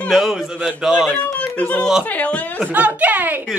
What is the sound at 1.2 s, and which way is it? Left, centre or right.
Speech, left.